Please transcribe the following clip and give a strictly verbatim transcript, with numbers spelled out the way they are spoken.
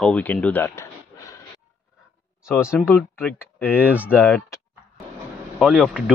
How we can do that? So a simple trick is that all you have to do